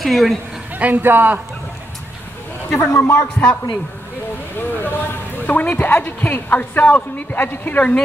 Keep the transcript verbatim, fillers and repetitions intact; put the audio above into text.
To you and, and uh, different remarks happening. So we need to educate ourselves. We need to educate our nation.